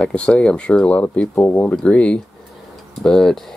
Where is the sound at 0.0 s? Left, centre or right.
Centre.